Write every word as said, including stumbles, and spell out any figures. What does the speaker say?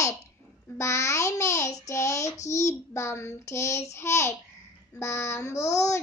By mistake he bumped his head. Bamboo.